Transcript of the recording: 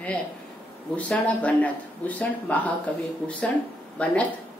है। भूषण बनत, भूषण महाकवि भूषण बनत।